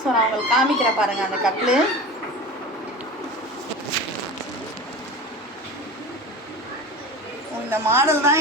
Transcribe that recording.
So நான் உங்களுக்கு காமிக்கிறேன் பாருங்கள் அந்த கட்டில். இந்த மாடல் தான்.